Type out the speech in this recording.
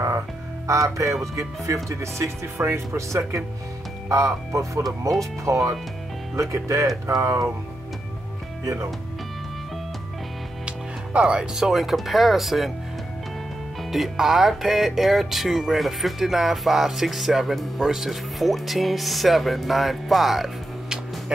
iPad was getting 50 to 60 frames per second. But for the most part, look at that, you know. All right, so in comparison, the iPad Air 2 ran a 59.567 versus 14.795.